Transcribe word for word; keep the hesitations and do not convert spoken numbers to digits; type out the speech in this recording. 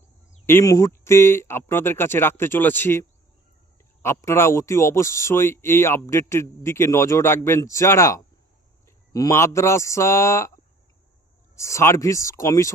এই মুহূর্তে আপনাদের কাছে রাখতে চলেছি। আপনারা অতি অবশ্যই এই আপডেটের দিকে নজর রাখবেন যারা মাদ্রাসা সার্ভিস কমিশন।